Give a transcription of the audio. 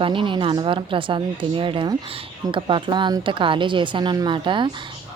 పని నేను అన్నవరం ప్రసాదం తినేయడం. ఇంకా పొట్లం అంతా ఖాళీ చేశాను అనమాట.